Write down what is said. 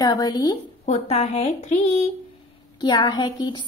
होता है 3। क्या है किड्स?